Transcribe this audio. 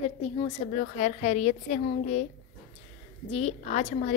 करती हूँ सब लोग खैर खैरियत से होंगे। जी आज हमारे।